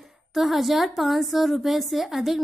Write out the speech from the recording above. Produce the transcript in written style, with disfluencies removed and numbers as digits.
तो 1500 रुपये से अधिक।